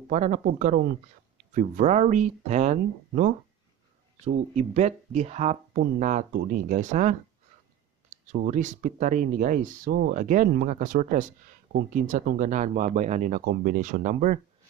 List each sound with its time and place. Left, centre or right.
0.1 s speech: right